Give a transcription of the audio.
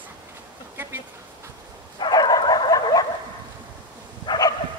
Kepit.